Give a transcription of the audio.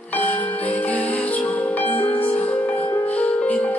나는 되게 좋은 사람인가.